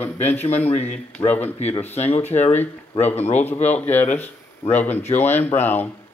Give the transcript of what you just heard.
Benjamin Reed, Reverend Peter Singletary, Reverend Roosevelt Geddes, Reverend Joanne Brown,